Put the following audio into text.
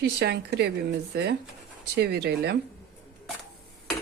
Pişen krebimizi çevirelim.